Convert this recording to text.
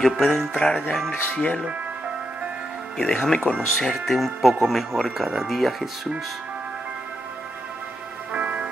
Yo pueda entrar ya en el cielo. Y déjame conocerte un poco mejor cada día, Jesús.